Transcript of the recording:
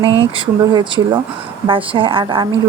অনেক সুন্দর হয়েছিল বাসায়। আর আমি।